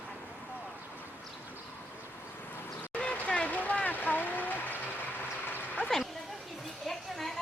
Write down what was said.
แน่ใจเพราะว่าเขา ใส่แล้วก็ PCX ใช่ไหม